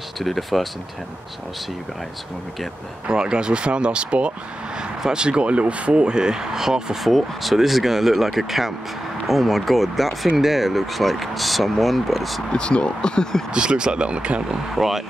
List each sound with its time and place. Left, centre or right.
0.2 s speech: centre
3.1 s speech: right
6.0 s speech: right
7.0 s speech: centre
12.5 s speech: left
13.5 s speech: right
14.5 s speech: centre